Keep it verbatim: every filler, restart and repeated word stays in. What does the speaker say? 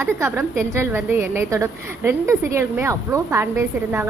அதுக்கப்புறம் தென்றல் வந்து என்னை தொடும். ரெண்டு சீரியலுக்குமே அவ்வளோ ஃபேன் பேஸ் இருந்தாங்க.